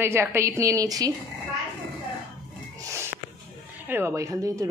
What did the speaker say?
এই যে একটা ইট নিয়ে নিয়েছি। আরে বাবা, এখান থেকে তো।